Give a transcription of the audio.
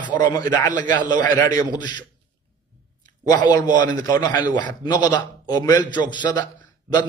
Oromo idaacad lagaga hadla waxay Raadiyo Muqdisho. Wax walba waan idin qabana, waxaan wax noqda oo meel joogsada. Dad.